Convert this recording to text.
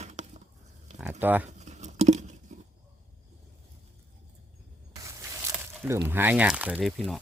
หาต่อ เริ่มหายากเลยเด้พี่น้อง